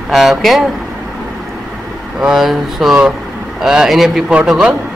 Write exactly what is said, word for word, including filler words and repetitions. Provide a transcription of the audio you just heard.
Okay, uh, so uh, N F T protocol.